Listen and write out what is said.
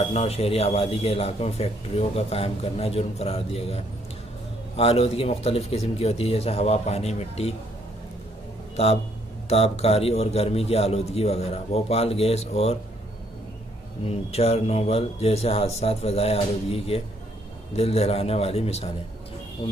काटना और शहरी आबादी के इलाकों में फैक्ट्रियों का कायम करना जुर्म करार दिया गया। आलूदगी मुख्तलिफ़ किस्म की होती है, जैसे हवा, पानी, मिट्टी, ताबकारी और गर्मी की आलूदगी वगैरह। भोपाल गैस और चरनोबल जैसे हादसात फ़ज़ाई आलूदगी के दिल दहलाने वाली मिसालें।